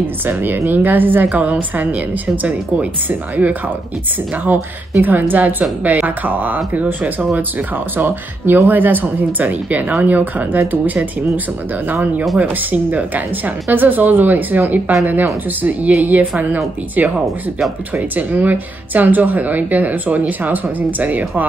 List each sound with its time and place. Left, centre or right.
0.2 s a woman's voice: right
5.0 s a woman's voice: right
11.9 s a woman's voice: right